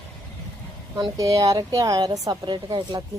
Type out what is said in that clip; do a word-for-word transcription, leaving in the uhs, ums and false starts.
మనకి ఏ అరకి ఆ అర సపరేట్గా ఇట్లా.